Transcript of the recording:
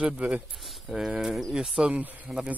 Grzyby, są nawiązane.